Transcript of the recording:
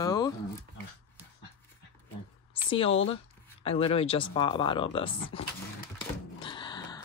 Sealed. I literally just bought a bottle of this.